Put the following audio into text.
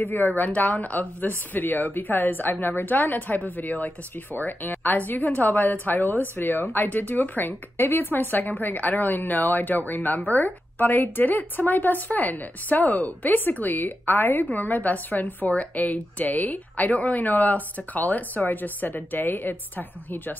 Give you a rundown of this video because I've never done a type of video like this before, and as you can tell by the title of this video, I did do a prank. Maybe it's my second prank, I don't really know, I don't remember, but I did it to my best friend. So basically, I ignored my best friend for a day. I don't really know what else to call it, so I just said a day. It's technically just